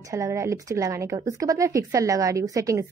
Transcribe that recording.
अच्छा लग रहा है लिपस्टिक लगाने के बाद। उसके बाद मैं फिक्सर लगा रही हूँ, सेटिंग।